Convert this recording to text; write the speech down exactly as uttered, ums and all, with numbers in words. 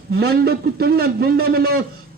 మండుకుతున్న గుండములో.